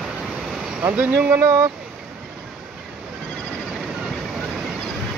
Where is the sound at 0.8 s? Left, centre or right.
Right.